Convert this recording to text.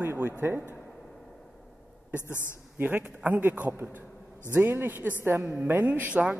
Priorität ist es direkt angekoppelt. Selig ist der Mensch, sagen